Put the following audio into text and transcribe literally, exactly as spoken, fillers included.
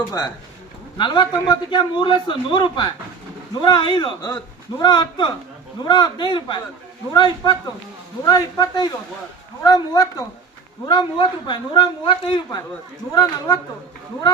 ರೂಪಾಯಿ. ನಲವತ್ತೊಂಬತ್ತಕ್ಕೆ ಮೂರು ಲೆಸ್ ನೂರು ರೂಪಾಯಿ, ನೂರ ಐದು, ನೂರ ಹತ್ತು, ನೂರ ಹದಿನೈದು ರೂಪಾಯಿ, ನೂರ ಇಪ್ಪತ್ತು, ನೂರ ಇಪ್ಪತ್ತೈದು, ನೂರ ಮೂವತ್ತು, ನೂರ ಮೂವತ್ತು ರೂಪಾಯಿ, ನೂರ ಮೂವತ್ತೈದು ರೂಪಾಯಿ, ನೂರ ನಲವತ್ತು, ನೂರ.